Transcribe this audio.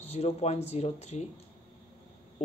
0.03।